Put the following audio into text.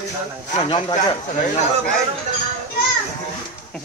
ញ៉ាំថាចេះញ៉ាំ។